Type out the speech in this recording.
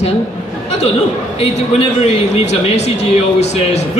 I don't know. Whenever he leaves a message, he always says,